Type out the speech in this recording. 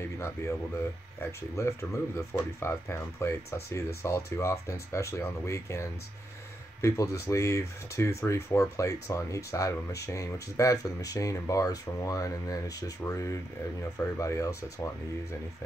Maybe not be able to actually lift or move the 45-pound plates. I see this all too often, especially on the weekends. People just leave 2, 3, 4 plates on each side of a machine, which is bad for the machine and bars for one, and then it's just rude, for everybody else that's wanting to use anything.